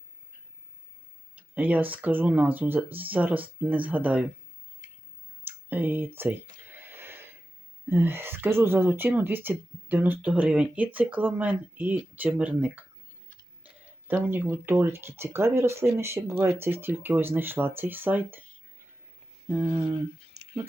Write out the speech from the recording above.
Я скажу назву, зараз не згадаю. І цей. Скажу зразу ціну 290 гривень. І цикламен, і чемерник. Там у них доволі такі цікаві рослини ще бувають. Це тільки ось знайшла цей сайт. Ну,